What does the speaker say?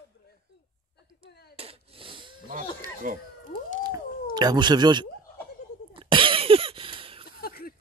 Matko. Ja muszę wziąć.